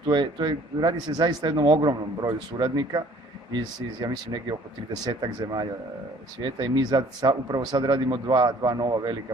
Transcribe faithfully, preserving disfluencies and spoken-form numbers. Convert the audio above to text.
To je, to je, radi se zaista o jednom ogromnom broju suradnika iz, iz ja mislim, negdje oko tridesetak zemalja e, svijeta i mi sad, sa, upravo sad radimo dva, dva nova velika.